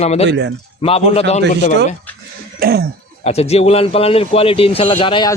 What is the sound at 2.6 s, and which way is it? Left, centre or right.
Speech, right.